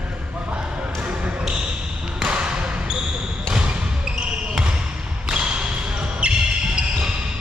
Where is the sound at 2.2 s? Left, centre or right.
Right.